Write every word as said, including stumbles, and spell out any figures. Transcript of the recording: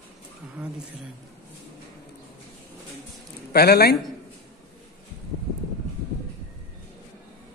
कहाँ दिख रहा है? पहला लाइन।